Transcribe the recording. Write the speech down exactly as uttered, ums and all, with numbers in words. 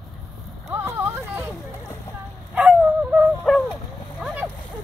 Oh, oh, oh, nee. Oh, nee.